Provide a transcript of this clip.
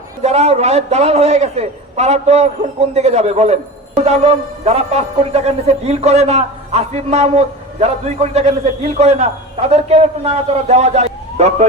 যারা রয়ের দালাল হয়ে গেছে তারা তো এখন কোন দিকে যাবে বলেন? আলম যারা 5 কোটি টাকার নিচে ডিল করে না, আসিফ মাহমুদ যারা 2 কোটি টাকার নিচে ডিল করে না, তাদেরকেও একটু নাড়াচাড়া দেওয়া যায়। ডক্টর।